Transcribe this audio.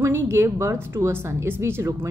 Rukmini gave birth to a son. इस बीच रुक्मिणी।